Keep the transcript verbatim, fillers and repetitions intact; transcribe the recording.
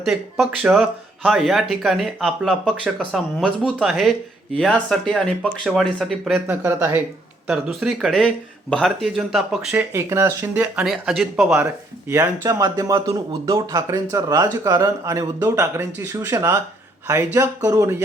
प्रत्येक पक्ष हा या ठिकाणी आपला पक्ष कसा मजबूत आहे यासाठी आणि पक्षवाढीसाठी प्रयत्न करत आहे. तर दुसरीकडे भारतीय जनता पक्ष एकनाथ शिंदे आणि अजित पवार यांच्या माध्यमातून उद्धव ठाकरेंचं राजकारण आणि उद्धव ठाकरेंची शिवसेना हायजॅक करून.